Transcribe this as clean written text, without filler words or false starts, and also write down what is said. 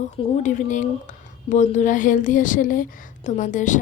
Good evening বন্ধুরা, healthy আসলে তোমাদের।